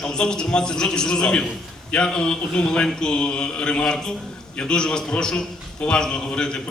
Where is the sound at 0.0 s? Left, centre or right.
Centre.